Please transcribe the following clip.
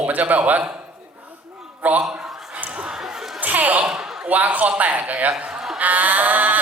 มันจะแบบว่า ร็อก เท่ ร็อกว้าคอแตกอย่างเงี้ย อ่า